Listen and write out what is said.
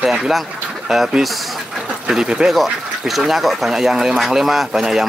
Ada yang bilang habis beli bebek kok besoknya kok banyak yang lemah-lemah, banyak yang